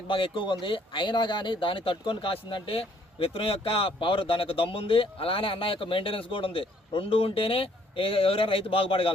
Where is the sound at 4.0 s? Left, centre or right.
Left.